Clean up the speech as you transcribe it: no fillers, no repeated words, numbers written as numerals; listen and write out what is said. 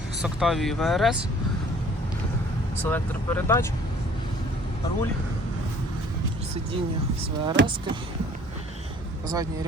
З Octavia VRS, селектор передач, руль, сидіння з ВРС, задній.